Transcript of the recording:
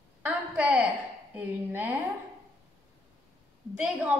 Un père et une mère, des grands.